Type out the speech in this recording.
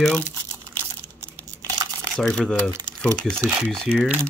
Sorry for the focus issues here.